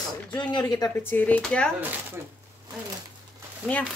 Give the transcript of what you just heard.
Junior για τα πιτσιρίκια. Έλα. Μία.